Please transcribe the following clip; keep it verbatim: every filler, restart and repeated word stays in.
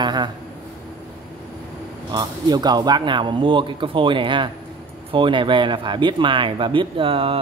Ha. Đó, yêu cầu bác nào mà mua cái, cái phôi này ha, phôi này về là phải biết mài và biết uh,